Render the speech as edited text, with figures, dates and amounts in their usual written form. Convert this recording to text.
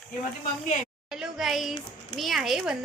Hello guys, मी आहे.